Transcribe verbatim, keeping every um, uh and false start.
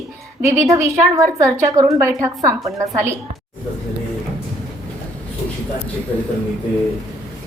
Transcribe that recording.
विविध विषयांवर चर्चा करून बैठक संपन्न झाली. असलेले शोषितांचे खरे तर नेते.